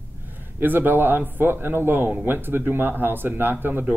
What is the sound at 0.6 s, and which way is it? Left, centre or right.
A man's voice, right.